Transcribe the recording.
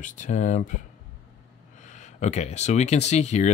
Temp. Okay, so we can see here